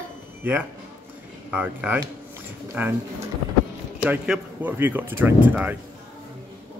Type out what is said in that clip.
Yeah? Okay. And Jacob, what have you got to drink today?